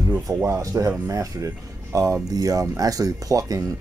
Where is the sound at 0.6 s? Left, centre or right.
Right.